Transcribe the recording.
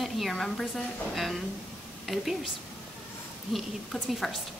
He remembers it, and it appears. He puts me first.